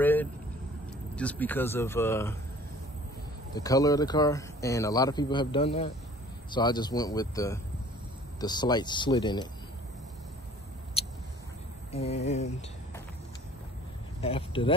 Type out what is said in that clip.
Red just because of the color of the car, and a lot of people have done that. So I just went with the slight slit in it. And after that,